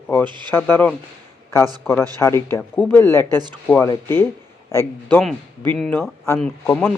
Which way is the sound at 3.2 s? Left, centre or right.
Centre.